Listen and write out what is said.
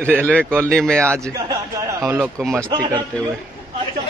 Railway colony में आज हम लोग को मस्ती करते हुए।